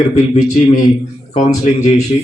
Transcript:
పిలిపించి మీ కౌన్సిలింగ్ చేసి.